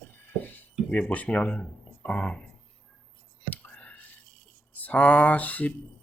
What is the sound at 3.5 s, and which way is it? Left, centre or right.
Whispering, left.